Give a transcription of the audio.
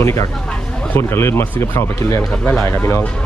ตรงนี้ก็ คนก็เริ่มมาซื้อกับข้าวไปกินแล้วนะครับหลายๆครับพี่น้อง